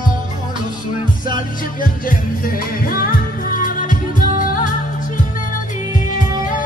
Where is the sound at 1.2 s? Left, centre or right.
Left.